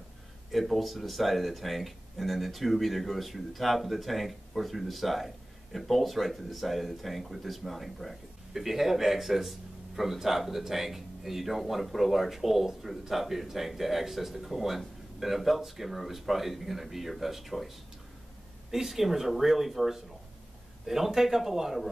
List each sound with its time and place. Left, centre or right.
0.5 s speech: centre